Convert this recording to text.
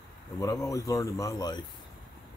And what I've always learned in my life